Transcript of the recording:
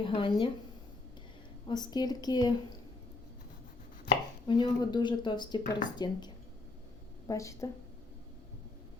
Зберігання, оскільки у нього дуже товсті перестінки. Бачите?